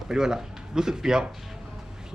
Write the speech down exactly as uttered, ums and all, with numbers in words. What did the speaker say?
ไปด้วยละรู้สึกเฟี้ยว